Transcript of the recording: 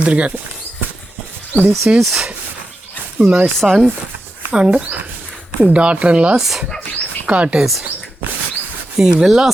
This is my son and daughter in law's cottage. ఈ villa.